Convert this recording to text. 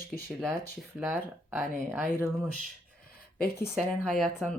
Kişiler, çiftler hani ayrılmış. Belki senin hayatın.